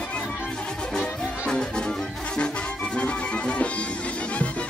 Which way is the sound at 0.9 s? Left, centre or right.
Centre.